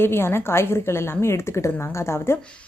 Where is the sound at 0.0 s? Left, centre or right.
Left.